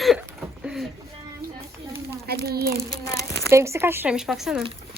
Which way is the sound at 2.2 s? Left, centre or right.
Right.